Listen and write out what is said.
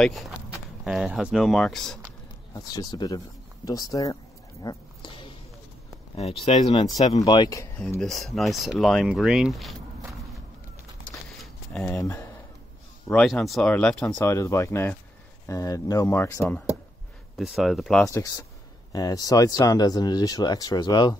Bike has no marks. That's just a bit of dust there. 2007 bike in this nice lime green. Right hand side or left hand side of the bike now, no marks on this side of the plastics. Side stand as an additional extra as well.